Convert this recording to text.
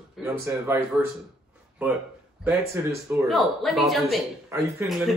You know what I'm saying? Vice versa. But back to this story. No, let me jump in. Are you couldn't let me?